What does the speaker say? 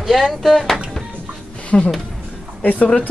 Ambiente e soprattutto.